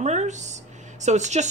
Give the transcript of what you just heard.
So it's just